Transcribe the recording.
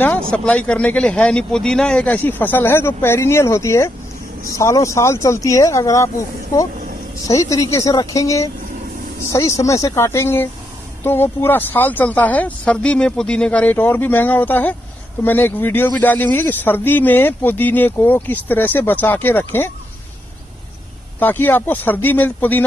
Supply करने के लिए है नहीं। पुदीना एक ऐसी फसल है जो पेरिनियल होती है, सालों साल चलती है। अगर आप उसको सही तरीके से रखेंगे, सही समय से काटेंगे तो वो पूरा साल चलता है। सर्दी में पुदीने का रेट और भी महंगा होता है। तो मैंने एक वीडियो भी डाली हुई है कि सर्दी में पुदीने को किस तरह से बचा के रखें ताकि आपको सर्दी में पुदीना।